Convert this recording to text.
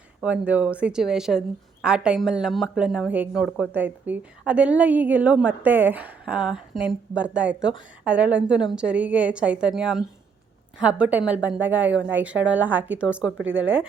ಒಂದು ಸಿಚುವೇಶನ್, ಆ ಟೈಮಲ್ಲಿ ನಮ್ಮ ಮಕ್ಕಳನ್ನ ನಾವು ಹೇಗೆ ನೋಡ್ಕೋತಾ ಇದ್ವಿ, ಅದೆಲ್ಲ ಈಗೆಲ್ಲೋ ಮತ್ತೆ ನೆನ್ಪು ಬರ್ತಾಯಿತ್ತು. ಅದರಲ್ಲಂತೂ ನಮ್ಮ ಚರಿಗೆ ಚೈತನ್ಯ ಹಬ್ಬದ ಟೈಮಲ್ಲಿ ಬಂದಾಗ ಈ ಒಂದು I shadow ಎಲ್ಲ ಹಾಕಿ ತೋರಿಸ್ಕೊಟ್ಬಿಟ್ಟಿದ್ದಾಳೆ.